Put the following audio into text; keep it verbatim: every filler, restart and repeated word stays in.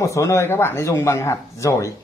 Một số nơi các bạn ấy dùng bằng hạt dổi.